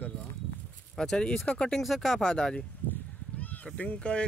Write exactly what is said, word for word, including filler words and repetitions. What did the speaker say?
कर रहा। अच्छा जी, इसका कटिंग से क्या फ़ायदा है जी? कटिंग का एक।